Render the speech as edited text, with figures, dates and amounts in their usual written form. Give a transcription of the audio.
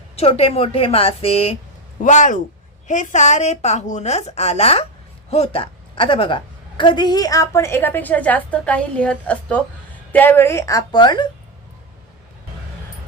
छोटे मोठे मासे, वाळू हे सारे पाहूनच आला होता. आता बघा, कधीही आपण एकापेक्षा जास्त काही लिहत असतो, त्यावेळी आपण.